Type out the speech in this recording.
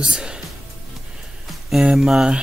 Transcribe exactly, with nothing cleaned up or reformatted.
And my